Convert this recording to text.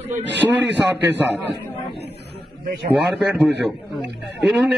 सूरी साहब के साथ। वार पेट बूझो। इन्होंने।